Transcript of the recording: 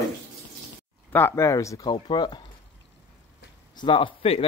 That there is the culprit. So that I think